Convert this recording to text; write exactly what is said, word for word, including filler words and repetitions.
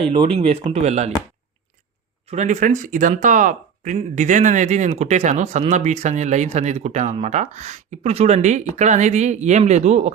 ఈ లోడింగ్ వేసుకుంటూ వెళ్ళాలి. చూడండి ఫ్రెండ్స్, ఇదంతా ప్రింట్ డిజైన్ అనేది నేను కుట్టేశాను. సన్న బీట్స్ అనే లైన్స్ అనేది కుట్టాను అనమాట. ఇప్పుడు చూడండి, ఇక్కడ అనేది ఏం లేదు. ఒక.